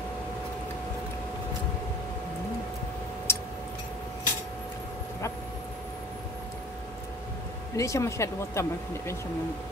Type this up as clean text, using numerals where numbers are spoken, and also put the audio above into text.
Sarap. Hindi siya masyado matamis, hindi rin siya.